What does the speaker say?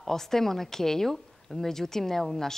Ostajemo na keju, međutim ne u našem